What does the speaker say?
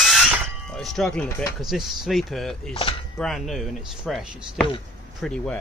I'm struggling a bit because this sleeper is brand new and it's fresh. It's still pretty wet.